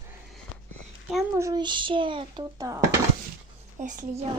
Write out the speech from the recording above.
Я можу ще тут, если я.